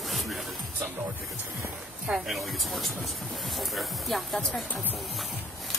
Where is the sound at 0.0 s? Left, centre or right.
Centre.